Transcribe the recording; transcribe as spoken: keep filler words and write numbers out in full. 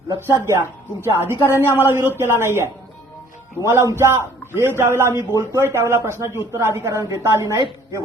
लक्षात घ्या, तुमच्या अधिकाऱ्यांनी आम्हाला विरोध केला नाहीये. तुम्हाला तुमच्या हे ज्यावेळेला आम्ही बोलतोय त्यावेळेला प्रश्नाची उत्तरं अधिकाऱ्यांना देता आली नाहीत. हे.